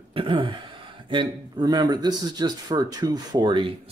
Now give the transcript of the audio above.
And remember, this is just for 240.